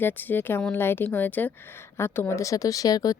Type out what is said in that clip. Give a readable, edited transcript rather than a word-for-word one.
যাচ্ছি যে কেমন লাইটিং হয়েছে, আর তোমাদের সাথেও শেয়ার করছি।